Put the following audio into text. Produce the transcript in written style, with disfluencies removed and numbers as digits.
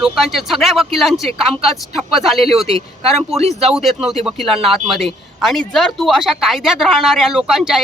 लोकांचे, सगळ्या वकिलांचे कामकाज ठप्प झालेले होते, कारण पोलीस जाऊ देत नव्हते वकिलांना आतमध्ये. आणि जर तू अशा कायद्यात राहणाऱ्या लोकांच्या